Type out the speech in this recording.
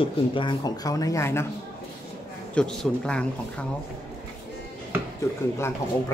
จุดกึ่งกลางของเขานะยายเนาะ จุดศูนย์กลางของเขา จุดกึ่งกลางขององค์